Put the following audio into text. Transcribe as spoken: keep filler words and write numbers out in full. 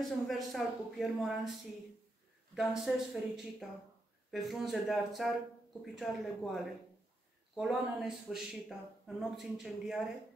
În vers alb cu Pierre Morancy, dansez fericita, pe frunze de arțar cu picioarele goale. Coloană nesfârșită, în nopți incendiare.